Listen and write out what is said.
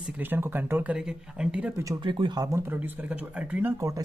Secretion को control करेगी। Anterior pituitary कोई हार्मोन प्रोड्यूस करेगा जो एड्रीनल कॉर्टेक्स।